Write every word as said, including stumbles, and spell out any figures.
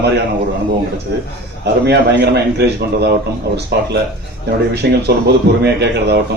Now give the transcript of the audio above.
மாதிரியான ஒரு அனுபவம் கிடைச்சது. அருமையாக பயங்கரமாக என்கரேஜ் பண்ணுறதாகட்டும், அவர் ஸ்பாட்டில் என்னுடைய விஷயங்கள் சொல்லும்போது பொறுமையாக கேட்கறதாகட்டும்.